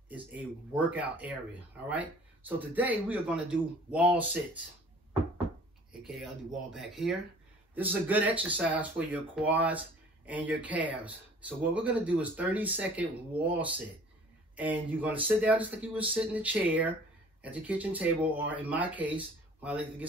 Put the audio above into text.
Is a workout area, all right? So today we are gonna do wall sits. AKA I'll do wall back here. This is a good exercise for your quads and your calves. So what we're gonna do is 30-second wall sit. And you're gonna sit down just like you were sitting in a chair at the kitchen table, or in my case, when I like to get